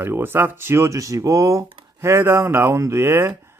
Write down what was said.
요거 싹 지워주시고 해당 라운드에